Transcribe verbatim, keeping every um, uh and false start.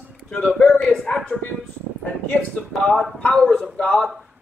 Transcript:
to the various attributes and gifts of God, powers of God.